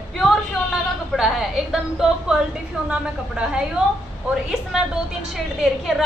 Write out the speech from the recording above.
Pure Fiona का कपड़ा है, एकदम टॉप क्वालिटी फियोना में कपड़ा है यो। और इसमें 2-3 शेड दे रखी है।